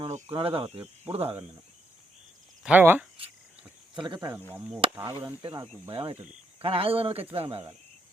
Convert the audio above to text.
ఒక్కనాడే తాగుతా, ఎప్పుడు తాగను నేను. తాగవా? అసలుగా తాగను. అమ్మో, తాగుడంటే నాకు భయం అవుతుంది. కానీ ఆదివారం ఖచ్చితంగా తాగాలి.